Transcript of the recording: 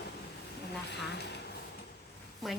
นะคะ เหมือน